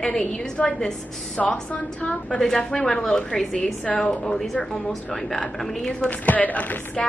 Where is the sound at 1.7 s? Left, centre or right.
Left.